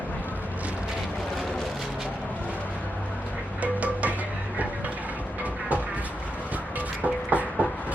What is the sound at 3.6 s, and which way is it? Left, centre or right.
Music, right.